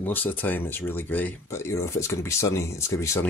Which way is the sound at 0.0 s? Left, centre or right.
Centre.